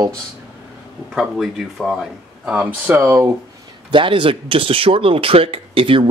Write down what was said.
Volts will probably do fine. So that is just a short little trick if you're